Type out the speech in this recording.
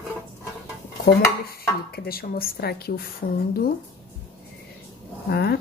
Como ele fica, deixa eu mostrar aqui o fundo, tá?